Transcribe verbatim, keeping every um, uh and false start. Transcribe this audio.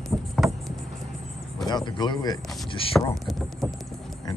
Without the glue, it just shrunk. And